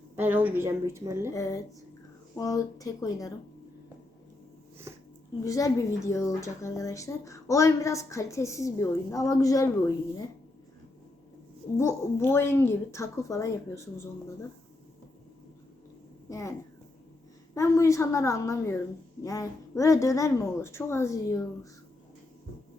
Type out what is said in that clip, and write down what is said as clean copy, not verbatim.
Ben olmayacağım büyük ihtimalle. Evet. Onu tek oynarım. Güzel bir video olacak arkadaşlar. O oyun biraz kalitesiz bir oyundu ama güzel bir oyun yine. Bu oyun gibi taco falan yapıyorsunuz onda da. Yani. Ben bu insanları anlamıyorum. Yani böyle döner mi olur? Çok az yiyoruz.